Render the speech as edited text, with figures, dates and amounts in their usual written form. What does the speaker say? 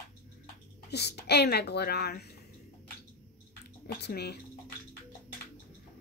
Just a Megalodon. It's me.